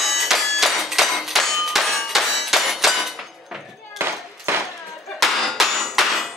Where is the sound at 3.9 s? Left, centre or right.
Right.